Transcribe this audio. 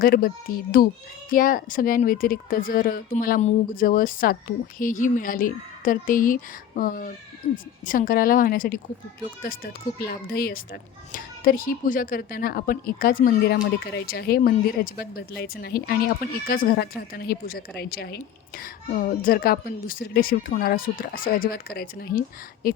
अगरबत्ती, धूप या सगळ्यांव्यतिरिक्त जर तुम्हाला मूग, जवस, सातू हेही मिळाले तर तेही शंकराला वाहण्यासाठी खूप उपयुक्त असतात, खूप लाभदायी असतात. तर ही पूजा करताना आपण एकाच मंदिरामध्ये करायची आहे, मंदिर अजिबात बदलायचं नाही आणि आपण एकाच घरात राहताना ही पूजा करायची आहे. जर का आपण दुसरीकडे शिफ्ट होणार असू तर असं अजिबात करायचं नाही.